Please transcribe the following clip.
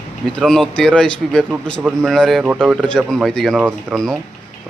मित्रांनो, 13 HP back रोटरीसोबत मिळणारे रोटावेटरची आपण माहिती घेणार आहोत मित्रांनो.